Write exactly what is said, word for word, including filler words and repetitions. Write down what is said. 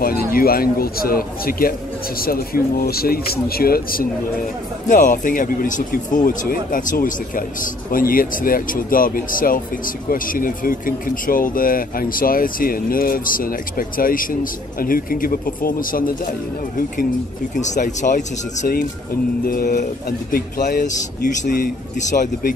Find a new angle to, to get to sell a few more seats and shirts. And uh, no, I think everybody's looking forward to it. That's always the case. When you get to the actual derby itself, it's a question of who can control their anxiety and nerves and expectations, and who can give a performance on the day. You know, who can who can stay tight as a team, and uh, and the big players usually decide the big.